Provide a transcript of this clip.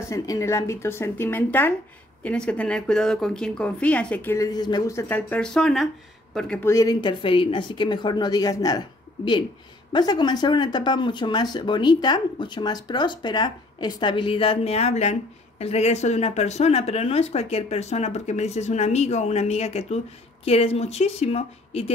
En el ámbito sentimental, tienes que tener cuidado con quién confías y a quién le dices me gusta tal persona, porque pudiera interferir, así que mejor no digas nada. Bien, vas a comenzar una etapa mucho más bonita, mucho más próspera, estabilidad me hablan, el regreso de una persona, pero no es cualquier persona, porque me dices un amigo o una amiga que tú quieres muchísimo y